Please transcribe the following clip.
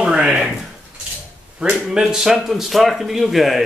Rang. Right mid-sentence talking to you guys.